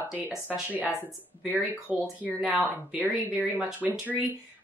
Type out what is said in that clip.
Update, especially as it's very cold here now and very, very much wintry.